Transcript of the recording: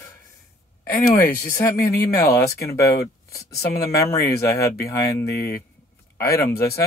Anyways, you sent me an email asking about some of the memories I had behind the items I sent.